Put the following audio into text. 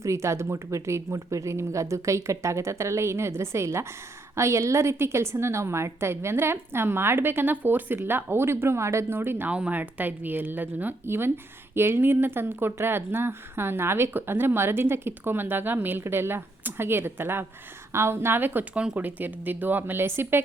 Free ಇತ್ತು. ಅದು ಮುಟ್ಬಿಡ್ರಿ, ಇದು ಮುಟ್ಬಿಡ್ರಿ, ನಿಮ್ಗೆ ಅದು ಕೈ ಕಟ್ಟಾಗುತ್ತೆ, ಆ ಥರ ಎಲ್ಲ ಏನೂ ಹೆದರಿಸೇ ಇಲ್ಲ. ಎಲ್ಲ ರೀತಿ ಕೆಲಸನೂ ನಾವು ಮಾಡ್ತಾಯಿದ್ವಿ. ಅಂದರೆ ಮಾಡಬೇಕನ್ನೋ ಫೋರ್ಸ್ ಇರಲಿಲ್ಲ. ಅವರಿಬ್ಬರು ಮಾಡೋದು ನೋಡಿ ನಾವು ಮಾಡ್ತಾಯಿದ್ವಿ ಎಲ್ಲದನ್ನು. ಈವನ್ ಎಳ್ನೀರನ್ನ ತಂದು ಕೊಟ್ಟರೆ ಅದನ್ನ ನಾವೇ ಅಂದರೆ ಮರದಿಂದ ಕಿತ್ಕೊಂಬಂದಾಗ ಮೇಲ್ಗಡೆ ಎಲ್ಲ ಹಾಗೆ ಇರುತ್ತಲ್ಲ, ನಾವೇ ಕೊಚ್ಕೊಂಡು ಕುಡಿತಿದ್ದಿದ್ದು. ಆಮೇಲೆ ಸಿಪ್ಪೆ.